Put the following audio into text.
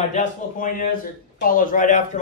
My decimal point is, it follows right after.